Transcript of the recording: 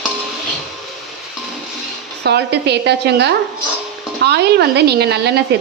Salt சேர்த்தாச்சுங்க. Oil வந்து நீங்கள் நல்லெண்ணெய்.